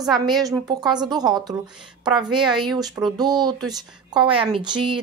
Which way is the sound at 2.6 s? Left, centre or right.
Centre.